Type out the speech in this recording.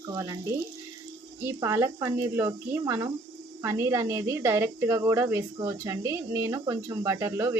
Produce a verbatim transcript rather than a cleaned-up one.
కోవాలండి. ఈ పాలక్ పన్నీర్లోకి మనం పన్నీర్ అనేది డైరెక్ట్గా కూడా వేసుకోవచ్చండి. నేను కొంచెం బటర్లో.